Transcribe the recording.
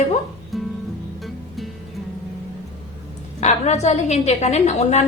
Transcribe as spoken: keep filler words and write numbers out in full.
দেব। আপনারা চাইলে কিন্তু এখানে অন্যান্য।